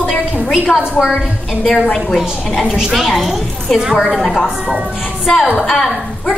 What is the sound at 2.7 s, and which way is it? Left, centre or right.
Speech, centre.